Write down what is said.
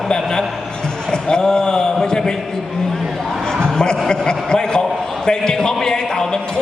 แบบนั้น เออ ไม่ใช่ไป ไม่ของแต่จริงๆของเมียไอ้เต่ามันโค